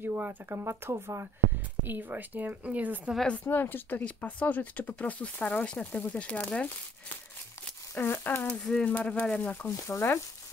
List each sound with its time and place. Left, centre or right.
0.0 s speech: right
3.4 s speech: left
7.9 s speech: left
8.5 s speech: centre
9.8 s speech: left